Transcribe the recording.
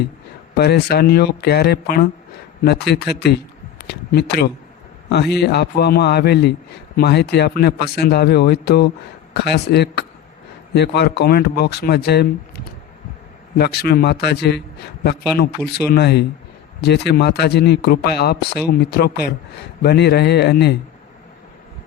પરેશાનીઓ ક્યારે પણ નથી થતી. મિત્રો, અહીં આપવામાં આવેલી માહિતી આપને પસંદ આવી હોય તો ખાસ એકવાર કોમેન્ટ બોક્સમાં જય લક્ષ્મી માતાજી લખવાનું ભૂલશો નહીં, જેથી માતાજીની કૃપા આપ સૌ મિત્રો પર બની રહે અને.